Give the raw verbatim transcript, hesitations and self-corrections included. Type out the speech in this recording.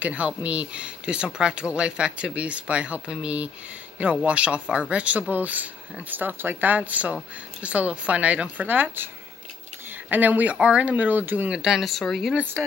Can help me do some practical life activities by helping me, you know, wash off our vegetables and stuff like that. So just a little fun item for that. And then we are in the middle of doing a dinosaur unit study.